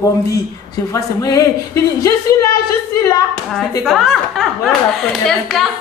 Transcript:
Bombi. Je vois, c'est moi. Hey, je dis, je suis là, je suis là. C'était comme ça. Voilà la première. J'espère.